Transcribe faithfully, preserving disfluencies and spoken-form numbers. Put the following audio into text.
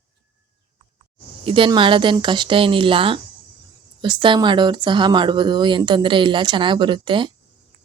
ಇದೇನು ಮಾಡೋದೇನು ಕಷ್ಟ ಏನಿಲ್ಲ, ಹೊಸ್ದಾಗಿ ಮಾಡೋರು ಸಹ ಮಾಡ್ಬೋದು, ಏನು ತೊಂದರೆ ಇಲ್ಲ, ಚೆನ್ನಾಗಿ ಬರುತ್ತೆ.